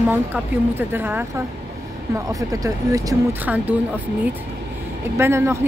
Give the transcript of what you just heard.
Mondkapje moeten dragen. Maar of ik het een uurtje moet gaan doen of niet. Ik ben er nog niet.